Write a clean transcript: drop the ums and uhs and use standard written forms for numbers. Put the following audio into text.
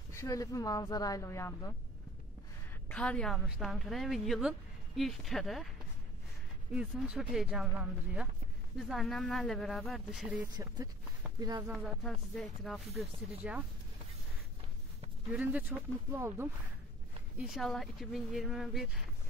Şöyle bir manzarayla uyandım. Kar yağmıştı Ankara'ya ve yılın ilk karı. İnsanı çok heyecanlandırıyor. Biz annemlerle beraber dışarıya çıktık. Birazdan zaten size etrafı göstereceğim. Görünce çok mutlu oldum. İnşallah 2021.